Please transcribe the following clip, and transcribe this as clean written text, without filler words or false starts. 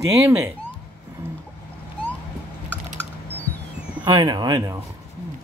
Damn it. I know, I know.